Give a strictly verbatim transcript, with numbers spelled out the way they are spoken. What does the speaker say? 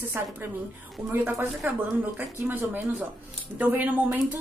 Necessário pra mim. O meu já tá quase acabando, o meu tá aqui mais ou menos, ó. Então veio no momento.